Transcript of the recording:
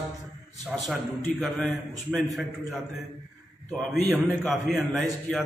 साथ साथ ड्यूटी कर रहे हैं, उसमें इन्फेक्ट हो जाते हैं। तो अभी हमने काफ़ी एनालाइज किया।